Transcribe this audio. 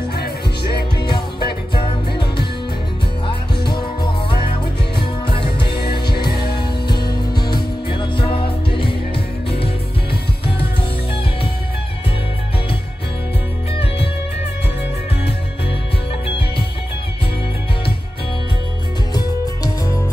Shake me up and baby, turn me loose. I just wanna roll around with you like a beer can in a truck bed.